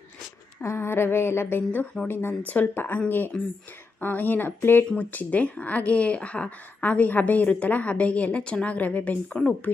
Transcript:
ರವೆ ಎಲ್ಲ ಬೆಂದು ನೋಡಿ, ನಾನು ಸ್ವಲ್ಪ ಹಂಗೆ ಏನು ಪ್ಲೇಟ್ ಮುಚ್ಚಿದ್ದೆ. ಹಾಗೆ ಆವಿ ಹಬೆ ಇರುತ್ತಲ್ಲ, ಹಬೆಗೆ ಎಲ್ಲ ಚೆನ್ನಾಗಿ ರವೆ ಬೆಂದ್ಕೊಂಡು ಉಪ್ಪಿಟ್ಟು.